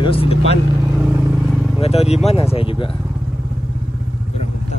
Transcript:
Terus di depan nggak tahu di mana, saya juga kurang tahu.